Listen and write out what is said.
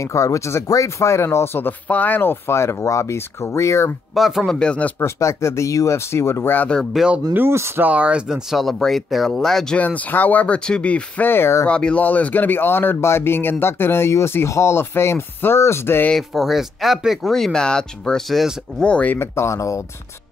Card, which is a great fight and also the final fight of Robbie's career. But from a business perspective, the UFC would rather build new stars than celebrate their legends. However, to be fair, Robbie Lawler is going to be honored by being inducted in the UFC Hall of Fame Thursday for his epic rematch versus Rory MacDonald.